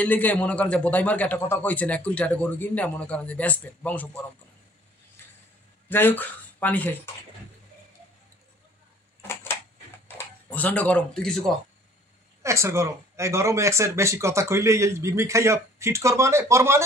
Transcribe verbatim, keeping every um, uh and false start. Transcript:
লেগে মনে করেন যে বোধাই মার্কে একটা কথা কইছেন, এক কোটি টাকা গরু কিনে মনে করেন যে বেচবেন বংশ পরম্পরা। যাই হোক, পানি খাই, প্রচন্ড গরম। তুই কিছু কহ। একসের গরম, এই গরমে একসের বেশি কথা কইলেই এই বিড়মি খাইয়া ফিট করবা মানে পরমানে।